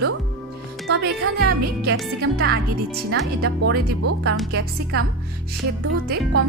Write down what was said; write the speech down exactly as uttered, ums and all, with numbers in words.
তবে এখানে আমি ক্যাপসিকামটা আগে দিচ্ছি না, এটা পরে দিব, কারণ ক্যাপসিকাম সেদ্ধ হতে কম।